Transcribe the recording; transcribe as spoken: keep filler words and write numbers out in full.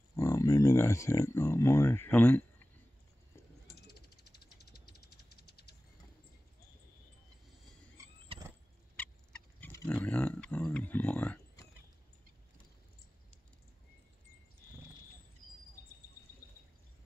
Well, maybe that's it. Oh, more is coming. There we are. Oh, there's more.